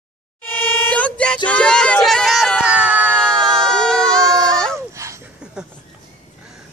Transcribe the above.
Yogyakarta.